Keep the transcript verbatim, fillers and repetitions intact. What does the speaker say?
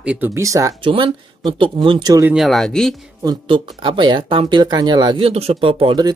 Itu bisa, cuman untuk munculinnya lagi, untuk apa ya, tampilkannya lagi untuk super folder.